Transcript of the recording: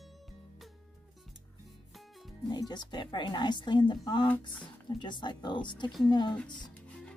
And they just fit very nicely in the box. They're just like little sticky notes.